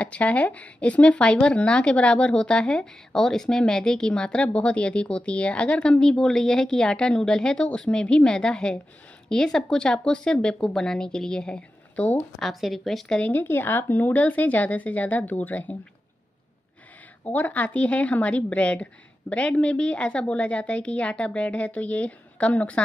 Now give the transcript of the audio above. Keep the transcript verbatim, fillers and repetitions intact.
अच्छा है। इसमें फाइबर ना के बराबर होता है और इसमें मैदे की मात्रा बहुत ही अधिक होती है। अगर कंपनी बोल रही है कि आटा नूडल है तो उसमें भी मैदा है। ये सब कुछ आपको सिर्फ बेवकूफ़ बनाने के लिए है। तो आपसे रिक्वेस्ट करेंगे कि आप नूडल से ज़्यादा से ज़्यादा दूर रहें। और आती है हमारी ब्रेड। ब्रेड में भी ऐसा बोला जाता है कि ये आटा ब्रेड है तो ये कम नुकसान।